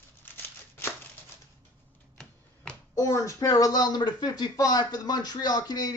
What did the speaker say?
Orange parallel number to 55 for the Montreal Canadiens.